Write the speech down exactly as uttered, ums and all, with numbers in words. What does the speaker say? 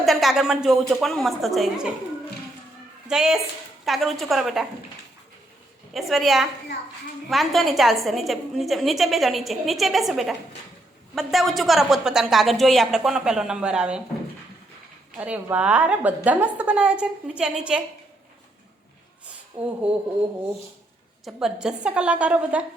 બધાને કાગળ મને જોવું છે, કોનું મસ્ત થયું છે. જયેશ, કાગળ ઊંચું કરો બેટા. ઐશ્વર્યા, વાંધો નહીં, ચાલશે. નીચે નીચે નીચે બેસો, નીચે નીચે બેસો બેટા. બધા ઊંચું કરો પોતપોતાનું કાગળ, જોઈએ આપણે કોનો પહેલો નંબર આવે. અરે વાહ, અરે બધા મસ્ત બનાવે છે. નીચે નીચે. ઓહો હો હો, જબરજસ્ત કલાકારો બધા.